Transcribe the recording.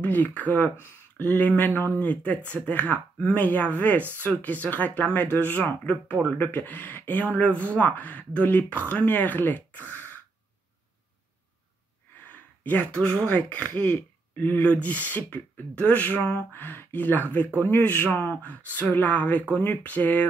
Bibliques, les Mennonites, etc. Mais il y avait ceux qui se réclamaient de Jean, de Paul, de Pierre. Et on le voit dans les premières lettres. Il y a toujours écrit le disciple de Jean, il avait connu Jean, ceux-là avaient connu Pierre.